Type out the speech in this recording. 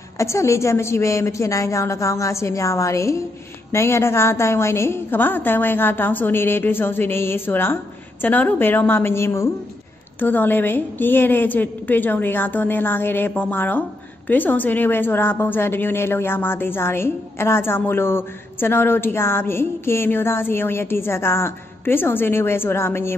အချက်လေးချက်မရှိဘဲမဖြစ်နိုင်ကြောင်း၎င်းကရှင်းပြပါတယ်။နိုင်ငံတကာအသိုင်းအဝိုင်းနဲ့ကမ္ဘာအသိုင်းအဝိုင်းကတောင်းဆိုနေတဲ့တွေ့ဆုံဆွေးနွေးရေးဆိုတာကျွန်တော်တို့ဘယ်တော့မှမငြင်းဘူး။သို့တော်လည်းပဲပြီးခဲ့တဲ့တွေ့ကြုံတွေကသွန်သင်လာခဲ့တဲ့ပုံမှာတော့တွေ့ဆုံဆွေးနွေးပွဲဆိုတာပုံစံတစ်မျိုးနဲ့လုပ်ရမှာသိကြတယ်။အဲဒါကြောင့်မို့လို့ကျွန်တော်တို့ဒီကအပြင်ကရင်မျိုးသားအစည်းအရုံးရဲ့တည်ချက်ကတွေ့ဆုံဆွေးနွေးပွဲဆိုတာမငြင်း